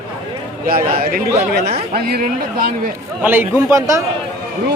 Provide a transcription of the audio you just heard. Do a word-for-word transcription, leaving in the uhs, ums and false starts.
Yeah, yeah, రెండు దానివేనా? ఈ రెండు దానివే. మళ్ళీ ఈ గుంపు అంతా?